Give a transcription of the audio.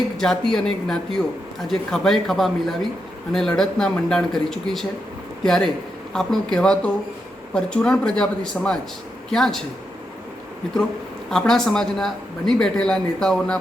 જાતિ અને જ્ઞાતિઓ આજે ખભાએ ખભા મિલાવી અને લડતના મંડાણ કરી ચૂકી છે, ત્યારે આપણો કહેવાતો પરચુરણ પ્રજાપતિ સમાજ ક્યાં છે? મિત્રો, આપણા સમાજના બની બેઠેલા નેતાઓના.